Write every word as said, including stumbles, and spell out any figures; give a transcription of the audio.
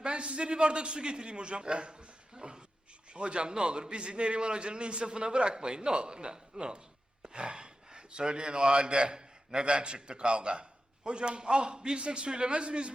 Ben size bir bardak su getireyim hocam. Hocam ne olur bizi Neriman Hoca'nın insafına bırakmayın. Ne olur ne, ne olur. Söyleyin o halde neden çıktı kavga? Hocam ah bilsek söylemez miyiz?